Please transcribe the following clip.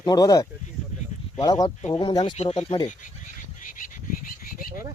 ನೋಡ್ ಹೋದ ಒಳಗೆ ಹೋಗೋ ಮುಂದೆ ಹೆಂಗೆ ಸ್ಪೀಡ್ ಹೋತಂತ ಮಾಡಿ.